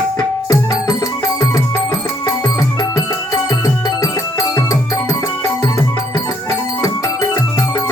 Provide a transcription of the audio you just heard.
(no speech)